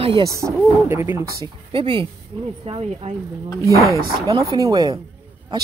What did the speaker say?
Yes. Oh, the baby looks sick. Baby. Yes, you're not feeling well.